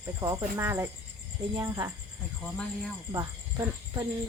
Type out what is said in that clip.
ไปขอเพิ่นมาแล้วหรือยังคะ ไปขอมาแล้ว บ่เพิ่น